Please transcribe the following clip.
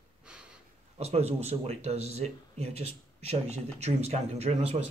I suppose also what it does is it just shows you that dreams can come true, and I suppose